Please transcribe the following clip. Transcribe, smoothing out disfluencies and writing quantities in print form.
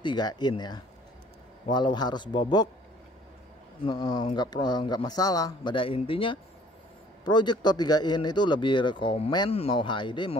3 in ya. Walau harus bobok nggak masalah. Pada intinya proyektor 3 in itu lebih rekomen mau HID.